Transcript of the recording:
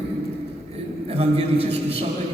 Ewangelii Chrystusowej.